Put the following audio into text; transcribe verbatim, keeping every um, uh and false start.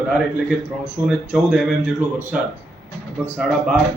વધારે એટલે કે ત્રણસો ને ચૌદ એમએમ જેટલો વરસાદ લગભગ સાડા બાર.